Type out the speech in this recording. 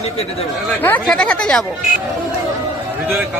না, খেতে খেতে যাবো। ভিতরে।